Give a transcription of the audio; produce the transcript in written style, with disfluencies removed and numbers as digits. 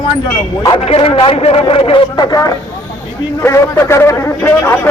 আজকের এই নারীদের উপরে যে অত্যাচার, সেই অত্যাচারের বিরুদ্ধে।